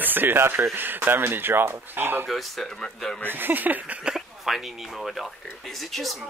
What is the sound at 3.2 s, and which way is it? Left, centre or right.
Speech, right.